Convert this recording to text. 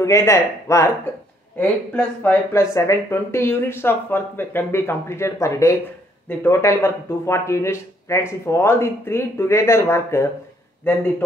Together work 8 plus 5 plus 7, 20 units of work can be completed per day. The total work 240 units. Friends, if all the three together work, then the